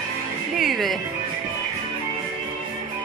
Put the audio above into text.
Löwe.